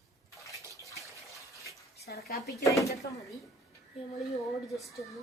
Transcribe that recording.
ശർക്കാപ്പിക്ക് ഇതൊക്കെ മതി. നമ്മൾ ഈ ഓട് ജസ്റ്റ് ഒന്ന്.